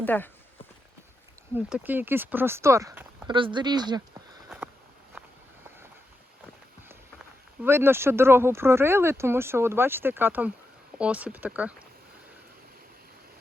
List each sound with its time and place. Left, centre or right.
0.0 s speech: centre
1.5 s speech: centre
4.4 s a sound: centre
7.6 s speech: centre